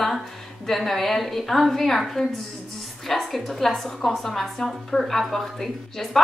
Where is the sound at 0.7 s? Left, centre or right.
Centre.